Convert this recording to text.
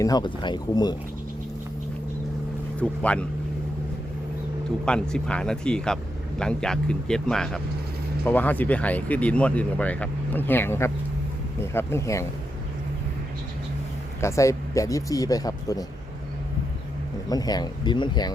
เฮาก็สิให้คู่มือ ทุกวัน ทุกวัน15 นาทีครับ หลังจากขึ้นเจ็ดมาครับ เพราะว่าเฮาสิไปให้คือดินม้วนอื่นกับอะไรครับ มันแห้งครับ นี่ครับ มันแห้ง ก็ใส่824ไปครับตัวนี้ นี่มันแห้งดินมันแห้ง